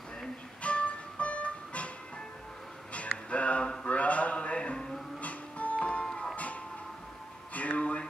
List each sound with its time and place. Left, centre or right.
0.6 s music: left
2.9 s music: left
3.8 s a sound: left
5.2 s music: left
6.0 s music: centre
6.3 s music: left
7.5 s a sound: left